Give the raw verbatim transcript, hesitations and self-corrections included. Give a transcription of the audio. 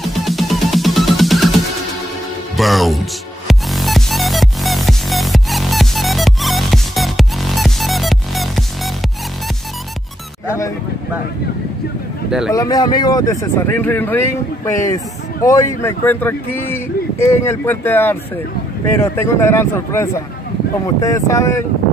Bounce. Dele. Hola mis amigos de Cesarín Rin Rin, pues hoy me encuentro aquí en el Puente de Arce, pero tengo una gran sorpresa. Como ustedes saben,